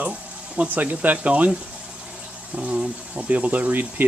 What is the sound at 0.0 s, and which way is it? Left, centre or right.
Speech, right.